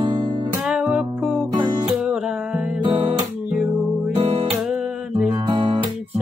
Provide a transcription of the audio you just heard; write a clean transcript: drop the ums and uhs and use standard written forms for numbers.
แม้ว่าผู้คนจะรายล้อมอยู่ยังเพ้อนึกในใจ